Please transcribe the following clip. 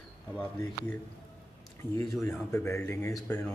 अब आप देखिए ये जो यहाँ पे वेल्डिंग है इस पर।